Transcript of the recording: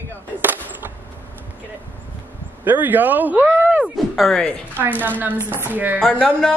Get it. There we go. Woo! All right. Our num nums is here. Our num.